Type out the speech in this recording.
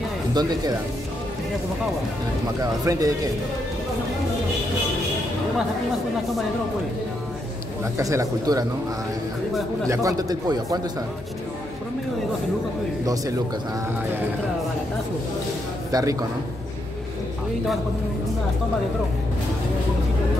¿En dónde queda? En Pumacahua. En Pumacahua. ¿Al frente de qué? Más aquí más una toma de dron, pues. La Casa de la Cultura, ¿no? Ah, ya. ¿Y a cuánto está el pollo? ¿A cuánto está? Promedio de 12 lucas, pues. 12 lucas, ah, ya. Baratazo. Está rico, ¿no? Ahorita vas a poner una toma de dron.